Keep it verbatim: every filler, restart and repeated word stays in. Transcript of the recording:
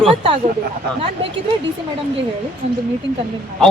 ಆಗೋದಿಲ್ಲ. ನಾನು ಬೇಕಿದ್ರೆ ಡಿ ಸಿ ಮೇಡಮ್ಗೆ ಹೇಳಿ ಒಂದು ಮೀಟಿಂಗ್ ಕನ್ವೀನ್ ಮಾಡಿ.